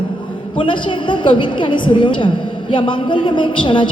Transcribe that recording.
पुनश्च एकदा कवितके आणि सूर्यवंशा या मांगल्यमय क्षणाच्या.